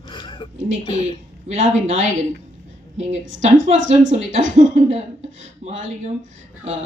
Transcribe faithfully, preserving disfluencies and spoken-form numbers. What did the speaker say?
இன்னைக்கு விழாவின் நாயகன் எங்க ஸ்டண்ட் மாஸ்டர்னு சொல்லிட்டாங்க மகாலிங்கம்.